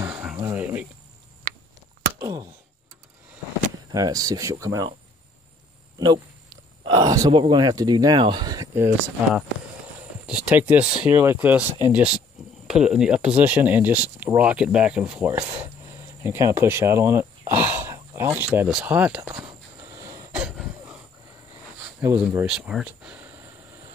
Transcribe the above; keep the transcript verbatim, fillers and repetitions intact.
All right, let me. Oh. All right, let's see if she'll come out. Nope. Uh, so what we're gonna have to do now is uh, just take this here like this and just put it in the up position and just rock it back and forth and kind of push out on it. Oh, ouch, that is hot. That wasn't very smart.